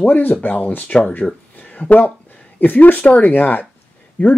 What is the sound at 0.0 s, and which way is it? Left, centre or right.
Speech, left.